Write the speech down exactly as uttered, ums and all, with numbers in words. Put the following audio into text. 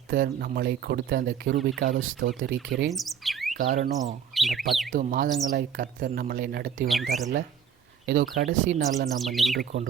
கர்த்தர் நம்மளை கொடுத்த அந்த கிருபைக்காக ஸ்தோத்தரிக்கிறேன். காரணம், அந்த பத்து மாதங்களாய் கர்த்தர் நம்மளை நடத்தி வந்தார்ல, ஏதோ கடைசி நாளில் நம்ம நின்று கொண்டு.